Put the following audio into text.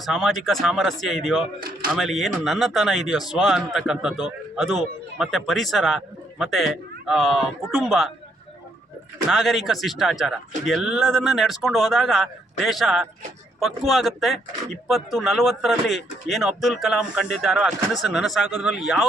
ಸಾಮಾಜಿಕ ಸಾಮರಸ್ಯ ಇದೆಯೋ, ಆಮೇಲೆ ಏನು ನನ್ನತನ ಇದೆಯೋ, ಸ್ವ ಅಂತಕ್ಕಂಥದ್ದು ಅದು, ಮತ್ತು ಪರಿಸರ, ಮತ್ತು ಕುಟುಂಬ, ನಾಗರಿಕ ಶಿಷ್ಟಾಚಾರ, ಇದೆಲ್ಲದನ್ನು ನಡೆಸ್ಕೊಂಡು ಹೋದಾಗ ದೇಶ ಪಕ್ವಾಗುತ್ತೆ. 2040ರಲ್ಲಿ ಏನು ಅಬ್ದುಲ್ ಕಲಾಂ ಕಂಡಿದ್ದಾರೋ ಆ ಕನಸು ನನಸಾಗೋದ್ರಲ್ಲಿ ಯಾವ.